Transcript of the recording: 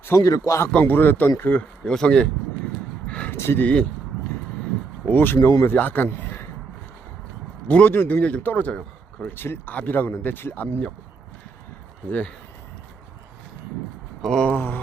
성기를 꽉꽉 물어줬던 그 여성의 질이 50 넘으면서 약간 물어주는 능력이 좀 떨어져요. 그걸 질압이라고 하는데, 질압력. 이제.